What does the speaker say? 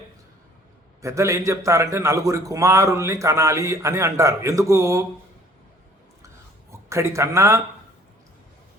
పెద్దలు ఏం చెప్తారంటే నలుగురి కుమారుల్ని కనాలి అని అంటారు. ఎందుకు? ఒక్కడికన్నా.